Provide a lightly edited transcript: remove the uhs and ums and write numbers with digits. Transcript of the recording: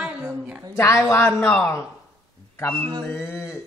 Chai wa nọng, căm nị.